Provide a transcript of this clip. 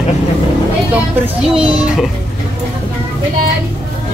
Itong presyo eh. Ilan?